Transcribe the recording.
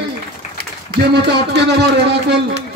ଯେ ମତେ ଅଟକେଇ ଦେବ ରେଢ଼ାଖୋଲ।